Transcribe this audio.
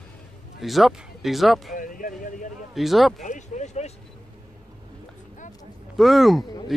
He's up, he's up, he's up. Boom!